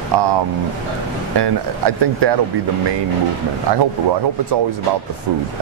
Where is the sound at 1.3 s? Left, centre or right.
Right.